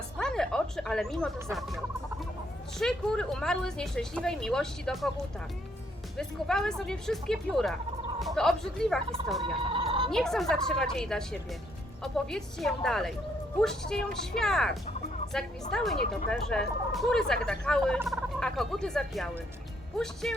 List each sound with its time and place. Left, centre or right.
0.2 s a sound: centre
1.5 s speech: centre
6.1 s speech: centre
9.6 s a sound: right
10.1 s speech: centre
18.0 s turkey: centre
19.9 s speech: centre